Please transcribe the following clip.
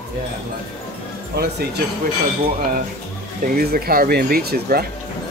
Yeah, like, honestly, just wish I bought a thing. These are the Caribbean beaches, bruh.